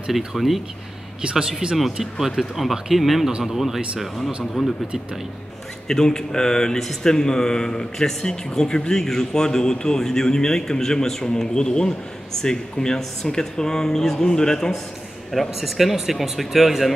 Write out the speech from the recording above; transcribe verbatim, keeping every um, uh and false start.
Électronique qui sera suffisamment petite pour être embarquée même dans un drone racer, hein, dans un drone de petite taille. Et donc euh, les systèmes euh, classiques, grand public, je crois, de retour vidéo numérique, comme j'ai moi sur mon gros drone, c'est combien? cent quatre-vingts millisecondes de latence? Alors c'est ce qu'annoncent les constructeurs, ils annoncent